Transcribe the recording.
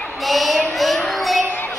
Name English.